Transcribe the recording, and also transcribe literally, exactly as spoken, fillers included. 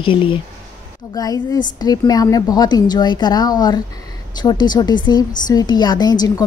के लिए। तो गाइस, इस ट्रिप में हमने बहुत इंजॉय करा और छोटी छोटी सी स्वीट यादें जिनको।